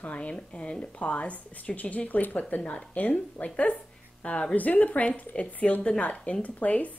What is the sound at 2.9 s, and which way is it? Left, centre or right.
A woman's voice, left.